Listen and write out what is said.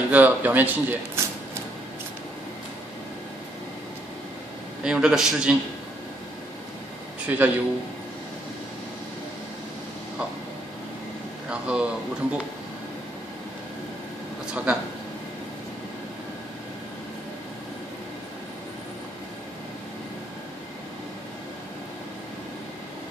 一个表面清洁，先用这个湿巾去一下油污，好，然后无尘布擦干。